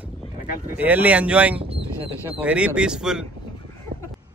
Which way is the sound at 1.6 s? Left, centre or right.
Centre.